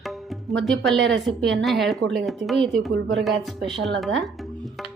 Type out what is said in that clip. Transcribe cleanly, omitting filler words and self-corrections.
ಮುದ್ದೆ ಪಲ್ಯ ರೆಸಿಪಿಯನ್ನು ಹೇಳ್ಕೊಡ್ಲಿಕತ್ತೀವಿ. ಇದು ಗುಲ್ಬರ್ಗಾದ ಸ್ಪೆಷಲ್ ಅದ.